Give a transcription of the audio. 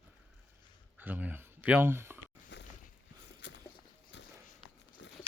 그러면 뿅.